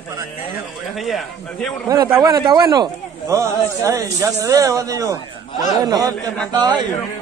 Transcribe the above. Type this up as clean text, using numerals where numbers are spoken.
Bueno, está bueno, está bueno. No, ya te digo, yo. Bueno.